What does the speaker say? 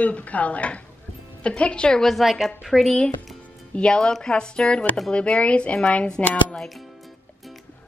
Color. The picture was like a pretty yellow custard with the blueberries, and mine's now like